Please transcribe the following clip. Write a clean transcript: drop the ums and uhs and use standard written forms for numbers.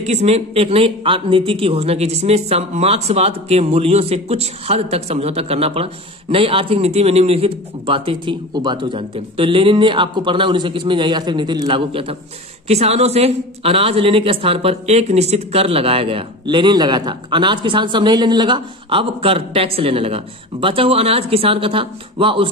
21 में एक नई नीति की घोषणा की जिसमें मार्क्सवाद के मूल्यों से कुछ हद तक समझौता करना पड़ा। नई आर्थिक नीति में निम्नलिखित बातें थी, वो बातें जानते हैं। तो लेनिन ने आपको पढ़ना 1921 में नई आर्थिक नीति लागू किया था। किसानों से अनाज लेने के स्थान पर एक निश्चित कर लगाया गया, लेनिन लगा था। अनाज किसान सब नहीं लेने लगा, अब कर टैक्स लेने लगा। बचा हुआ अनाज किसान का था, वह।